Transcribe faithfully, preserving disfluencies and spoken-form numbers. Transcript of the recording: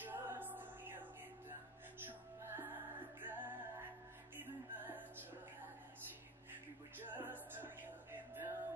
Just too young and dumb. 추억마다 입을 맞춰 하나씩. We were just too young and dumb.